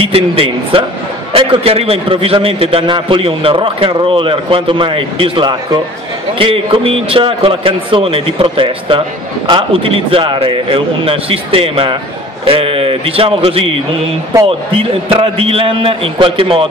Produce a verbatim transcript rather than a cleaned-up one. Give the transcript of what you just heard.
Tendenza. Ecco che arriva improvvisamente da Napoli un rock and roller quanto mai bislacco che comincia con la canzone di protesta a utilizzare un sistema, eh, diciamo così, un po' di, tra Dylan in qualche modo.